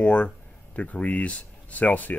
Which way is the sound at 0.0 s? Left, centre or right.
Centre.